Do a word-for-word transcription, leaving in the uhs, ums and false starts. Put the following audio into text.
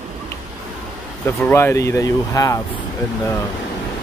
The variety that you have in uh,